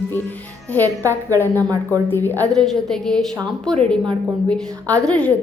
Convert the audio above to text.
Hair ಪ್ಯಾಕ್ಗಳನ್ನು ಮಾಡ್ಕೊಳ್ತೀವಿ. ಅದರ ಜೊತೆಗೆ ಶಾಂಪೂ ರೆಡಿ ಮಾಡ್ಕೊಂಡ್ವಿ. ಅದರ ಜೊತೆ.